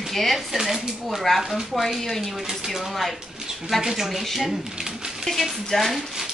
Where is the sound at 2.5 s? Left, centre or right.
Centre.